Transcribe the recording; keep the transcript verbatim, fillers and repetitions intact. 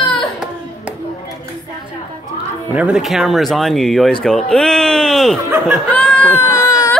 Whenever the camera's on you, you always go, ooh!